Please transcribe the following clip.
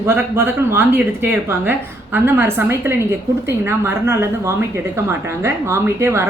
பொதக்குன்னு வாந்தி எடுத்துகிட்டே இருப்பாங்க. அந்த மாதிரி சமயத்தில் நீங்கள் கொடுத்தீங்கன்னா மறுநாள்லேருந்து வாமிட் எடுக்க மாட்டாங்க, வாமிட்டே வர.